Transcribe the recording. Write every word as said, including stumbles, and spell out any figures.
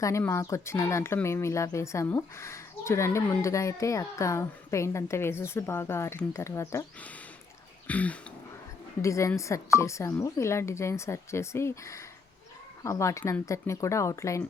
కానీ మాకు వచ్చిన దాంట్లో మేము ఇలా వేసాము. చూడండి, ముందుగా అయితే అక్క పెయింట్ అంతా వేసేసి బాగా ఆరిన తర్వాత డిజైన్ సెట్ చేసాము. ఇలా డిజైన్ సెట్ చేసి వాటిని అంతటిని కూడా అవుట్లైన్.